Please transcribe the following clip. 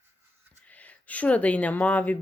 Şurada yine mavi.